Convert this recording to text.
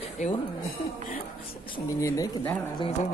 Ewa. Dingin deh kita langsung itu.